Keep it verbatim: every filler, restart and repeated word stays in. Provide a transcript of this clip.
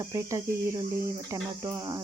ಸಪ್ರೇಟಾಗಿ ಈರುಳ್ಳಿ, ಟೊಮೆಟೊ.